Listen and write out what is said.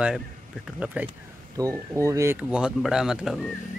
है पेट्रोल का प्राइस। तो वो भी एक बहुत बड़ा मतलब।